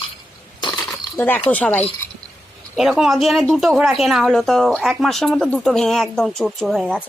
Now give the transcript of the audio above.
তো দেখো সবাই, এরকম অদ্রিয়ানের দুটো ঘোড়া কেনা হলো, তো এক মাসের মধ্যে দুটো ভেঙে একদম চুরচুর হয়ে গেছে।